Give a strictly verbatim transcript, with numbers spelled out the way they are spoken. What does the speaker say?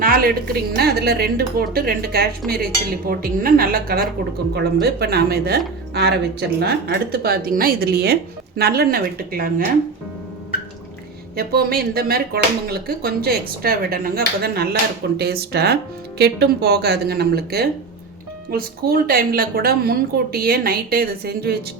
நாலு எடுக்கிறீங்கன்னா அதில் ரெண்டு போட்டு ரெண்டு காஷ்மீரி சில்லி போட்டிங்கன்னா நல்லா கலர் கொடுக்கும் குழம்பு. இப்போ நாம் இதை ஆற வச்சிடலாம். அடுத்து பார்த்திங்கன்னா இதுலேயே நல்லெண்ணெய் விட்டுக்கலாங்க. எப்போவுமே இந்த மாதிரி குழம்புங்களுக்கு கொஞ்சம் எக்ஸ்ட்ரா விடணுங்க. அப்போ தான் நல்லாயிருக்கும் டேஸ்ட்டாக, கெட்டும் போகாதுங்க நம்மளுக்கு. உங்களுக்கு ஸ்கூல் டைமில் கூட முன்கூட்டியே நைட்டே இதை செஞ்சு வச்சு.